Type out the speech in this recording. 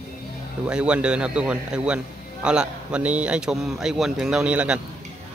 ดูไอ้อ้วนเดินครับทุกคนไอ้อ้วนเอาละวันนี้ไอ้ชมไอ้อ้วนเพียงเท่านี้แล้วกัน